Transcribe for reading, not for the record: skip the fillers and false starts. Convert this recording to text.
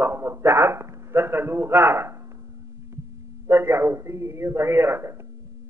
التعب دخلوا غارا اضطجعوا فيه ظهيرة.